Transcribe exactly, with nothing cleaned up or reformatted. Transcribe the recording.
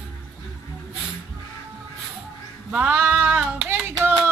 Wow! Very good!